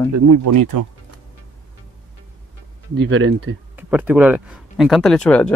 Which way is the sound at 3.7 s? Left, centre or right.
Centre.